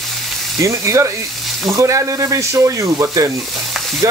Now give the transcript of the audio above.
We're gonna add a little bit shoyu, but then you